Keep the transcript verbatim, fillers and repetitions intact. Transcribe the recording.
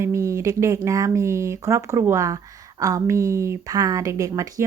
มีเด็กๆนะมีครอบครัว มีพาเด็กๆมาเที่ยว